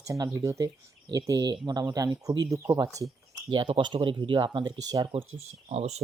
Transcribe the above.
না ভিডিওতে। এতে মোটামুটি আমি খুবই দুঃখ পাচ্ছি যে এত কষ্ট করে ভিডিও আপনাদেরকে শেয়ার করছি। অবশ্যই।